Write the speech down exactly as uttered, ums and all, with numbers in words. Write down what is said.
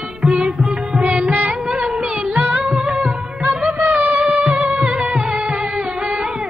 किससे नैन मिलाऊं अब मैं।